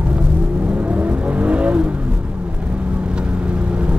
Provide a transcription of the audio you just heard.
(no speech)